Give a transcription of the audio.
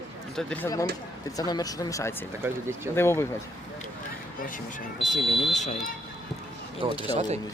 Ну, то 30 номер, 30 номер что-то мешает сильно. Такой же здесь. Надо его выгнать. Очень мешает. Василий, не мешай. Кого, 30-й?